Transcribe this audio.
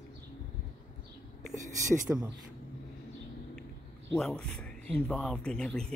System of wealth involved in everything.